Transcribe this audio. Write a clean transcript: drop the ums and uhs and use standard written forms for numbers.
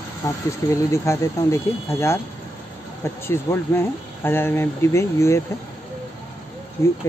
आपको इसकी वैल्यू दिखा देता हूँ। देखिए 1025 वोल्ट में है, 1000 MFD में UF है, UF।